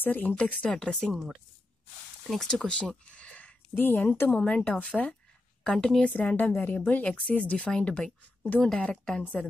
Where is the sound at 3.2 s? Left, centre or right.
Left.